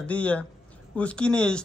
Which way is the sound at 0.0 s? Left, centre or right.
Centre.